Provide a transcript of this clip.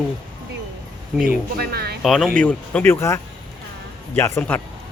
บิว มิว บัวใบไม้ อ๋อ น้องบิว น้องบิวคะ อยากสัมผัส